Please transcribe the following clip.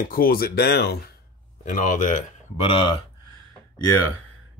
Cools it down and all that. But yeah.